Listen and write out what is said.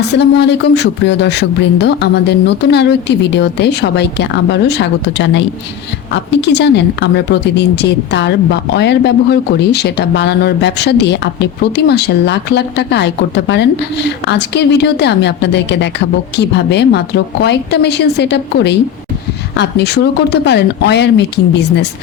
আসসালামু আলাইকুম সুপ্রিয় দর্শকবৃন্দ, আমাদের নতুন আরও একটি ভিডিওতে সবাইকে আবারও স্বাগত জানাই। আপনি কি জানেন আমরা প্রতিদিন যে তার বা ওয়্যার ব্যবহার করি সেটা বানানোর ব্যবসা দিয়ে আপনি প্রতি মাসে লাখ লাখ টাকা আয় করতে পারেন? আজকের ভিডিওতে আমি আপনাদেরকে দেখাবো কিভাবে মাত্র কয়েকটা মেশিন সেট করেই আপনি শুরু করতে পারেন wire making business.